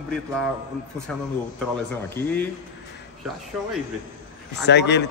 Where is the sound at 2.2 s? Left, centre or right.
Centre.